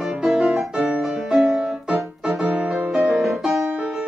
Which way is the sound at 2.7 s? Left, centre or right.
Centre.